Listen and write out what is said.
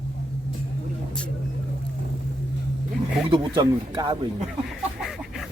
고기도 못 잡는 까고 있네.